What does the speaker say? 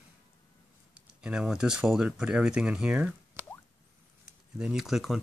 And I want this folder, put everything in here. And then you click on